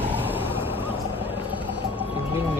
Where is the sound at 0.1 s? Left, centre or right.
Centre.